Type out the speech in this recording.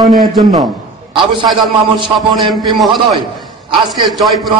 জন্য আবু সাইদ আল মাহমুদ স্বপন এমপি মহোদয় আজকে জয়পুর।